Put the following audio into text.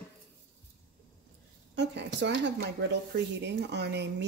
Okay, so I have my griddle preheating on a